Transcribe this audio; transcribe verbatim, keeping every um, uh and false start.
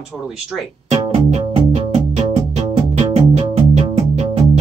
Totally straight.